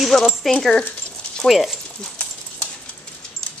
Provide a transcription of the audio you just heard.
You little stinker. Quit.